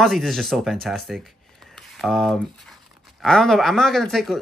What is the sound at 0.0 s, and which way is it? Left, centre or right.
Speech, centre.